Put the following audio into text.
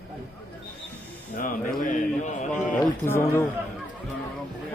Non, mais ouais, non. Ah, il pousse dans le dos.